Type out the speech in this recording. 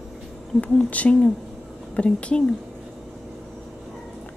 Um pontinho branquinho.